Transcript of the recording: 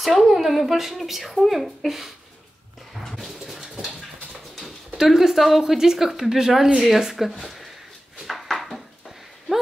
Все, Луна, мы больше не психуем. Только стала уходить, как побежали резко.